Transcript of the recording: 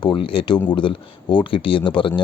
പോളിൽ ഏറ്റവും കൂടുതൽ വോട്ട് കിട്ടിയെന്ന് പറഞ്ഞ.